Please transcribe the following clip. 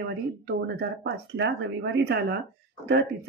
जानेवारी 2005ला रविवारी झाला तर तिचा.